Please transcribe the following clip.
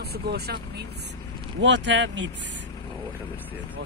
Suqovuşan means water meets. Oh, water meets, yes.